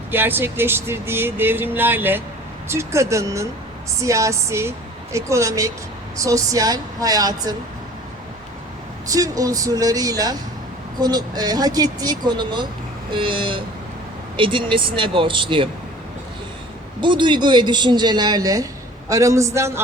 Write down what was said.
Gerçekleştirdiği devrimlerle Türk kadınının siyasi, ekonomik, sosyal hayatın tüm unsurlarıyla hak ettiği konumu edinmesine borçluyum. Bu duygu ve düşüncelerle aramızdan